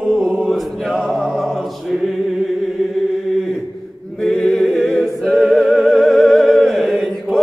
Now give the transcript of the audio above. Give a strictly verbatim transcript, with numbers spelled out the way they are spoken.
Узнявши низенько.